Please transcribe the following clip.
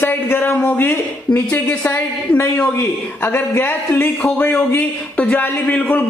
Side गर्म होगी, नीचे की साइड नहीं होगी। अगर गैस लीक हो गई होगी तो जाली बिल्कुल।